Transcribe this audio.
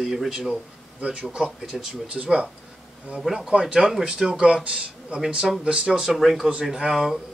The original virtual cockpit instrument as well. We're not quite done. We've still got, I mean, there's still some wrinkles in how